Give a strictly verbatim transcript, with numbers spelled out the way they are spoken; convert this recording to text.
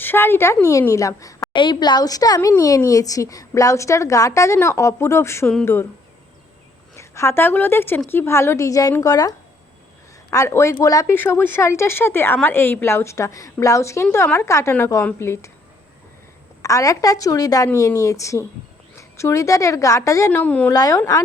শাড়িটা নিয়ে নিলাম। এই ব্লাউজটা আমি নিয়ে নিয়েছি। ব্লাউজটার গাটা যেন অপরূপ সুন্দর। হাতাগুলো দেখছেন কি ভালো ডিজাইন করা। আর ওই গোলাপি সবুজ শাড়িটার সাথে আমার এই ব্লাউজটা, ব্লাউজ কিন্তু আমার কাটানো কমপ্লিট। আর একটা চুড়িদার নিয়ে নিয়েছি। চুড়িদারের গাটা যেন মোলায়েম আর।